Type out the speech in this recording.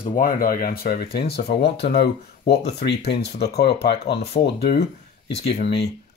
The wiring diagrams for everything. So if I want to know what the 3 pins for the CoilPAK on the Ford do, it's giving me.